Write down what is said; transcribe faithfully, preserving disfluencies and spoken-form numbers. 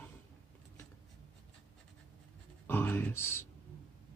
Eyes.